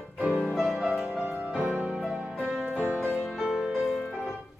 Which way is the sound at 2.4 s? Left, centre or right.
Centre.